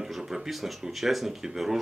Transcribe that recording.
Уже прописано, что участники дорожного.